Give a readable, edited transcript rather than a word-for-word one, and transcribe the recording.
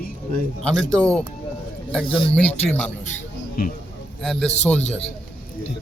আমি তো একজন মিলিটারি মানুষ and a soldier.